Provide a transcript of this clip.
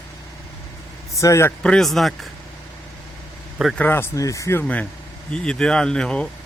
Це як признак прекрасної фірми і ідеального.